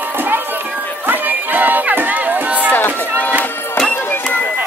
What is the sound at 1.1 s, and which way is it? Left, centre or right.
Run, right.